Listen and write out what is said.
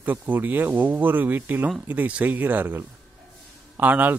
இருக்கக்கூடிய ஒவ்வொரு வீட்டிலும் இதை செய்கிறார்கள். ஆனால்